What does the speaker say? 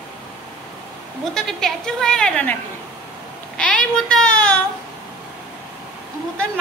ভূতকে ট্যাচু হয়ে গেল নাকি? এই ভূত, ভূতের।